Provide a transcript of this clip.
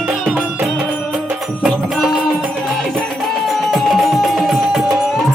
स्वप्नात.